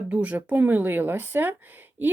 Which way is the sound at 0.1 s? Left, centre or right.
Centre.